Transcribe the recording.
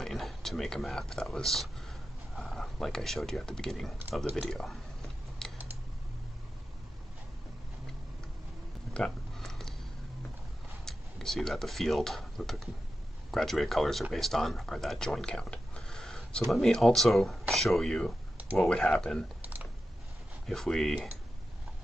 To make a map that was like I showed you at the beginning of the video. Like that. You can see that the field that the graduated colors are based on are that join count. So let me also show you what would happen if we